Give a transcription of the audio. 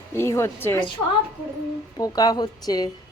ই হচ্ছে, সব করে পোকা হচ্ছে।